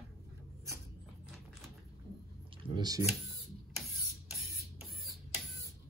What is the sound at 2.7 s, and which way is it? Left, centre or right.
Speech, centre.